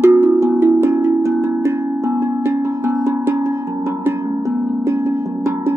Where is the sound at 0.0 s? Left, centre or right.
Right.